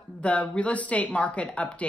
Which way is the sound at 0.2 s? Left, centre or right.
Left.